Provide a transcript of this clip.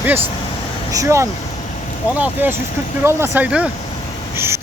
Biz şu an 16 S141 olmasaydı.